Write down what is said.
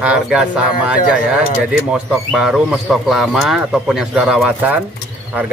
Harga sama aja ya. Jadi mau stok baru, mau stok lama, ataupun yang sudah rawatan, harga.